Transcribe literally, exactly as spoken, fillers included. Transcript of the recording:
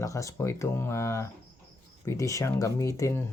Malakas po itong uh, pwede siyang gamitin.